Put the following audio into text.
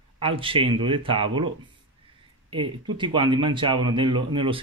Al centro del tavolo e tutti quanti mangiavano nello.